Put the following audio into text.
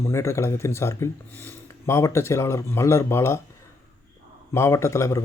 முன்னேற்றக் கழகத்தின் சார்பில் மாவட்ட செயலாளர் மல்லர் பாலா, மாவட்ட தலைவர்.